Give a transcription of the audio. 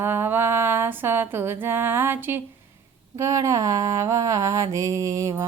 वास तुझाची घडावा देवा.